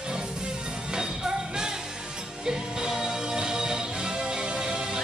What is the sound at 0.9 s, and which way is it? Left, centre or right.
Music, centre.